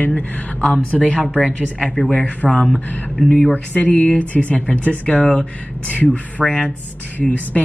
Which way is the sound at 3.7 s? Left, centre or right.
Left.